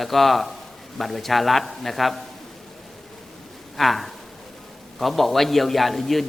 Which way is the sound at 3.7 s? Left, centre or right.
Centre.